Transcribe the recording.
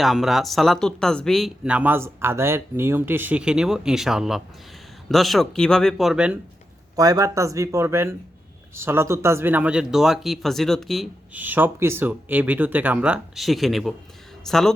আমরা সালাতুত তাসবিহ নামাজ আদায়ের নিয়মটি শিখে নেব ইনশাআল্লাহ। দর্শক, কিভাবে পড়বেন, কয়বার তাসবিহ পড়বেন, সালাতুত তাসবিহ নামাজের দোয়া কি, ফজিলত কি, সব কিছু এই ভিডিও থেকে আমরা শিখে নেব। সালাত।